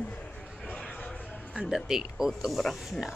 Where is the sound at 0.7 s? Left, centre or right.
Left.